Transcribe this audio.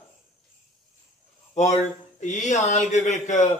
അപ്പോൾ ഈ ആൽഗകൾക്ക്